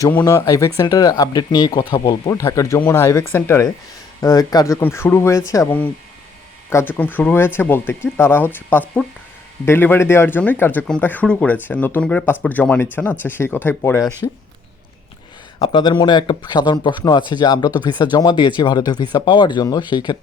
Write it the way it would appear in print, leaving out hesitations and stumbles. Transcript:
Jamuna IVAC সেন্টারের update নিয়েই কথা বলবো। ঢাকার যমুনা আইভ্যাক সেন্টারে কার্যক্রম শুরু হয়েছে এবং কার্যক্রম শুরু হয়েছে বলতে কি, তারা হচ্ছে পাসপোর্ট ডেলিভারি দেওয়ার জন্যই কার্যক্রমটা শুরু করেছে, নতুন করে পাসপোর্ট জমা নিচ্ছে না। আচ্ছা, সেই কথাই পরে আসি। আপনাদের মনে একটা সাধারণ প্রশ্ন আছে যে আমরা তো ভিসা জমা দিয়েছি ভারতীয় ভিসা পাওয়ার জন্য, সেই ক্ষেত্রে।